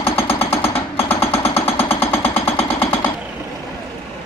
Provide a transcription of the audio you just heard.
(no speech)